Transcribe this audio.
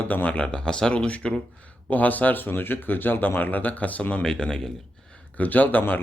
Damarlarda hasar oluşturur. Bu hasar sonucu kılcal damarlarda kasılma meydana gelir. Kılcal damar.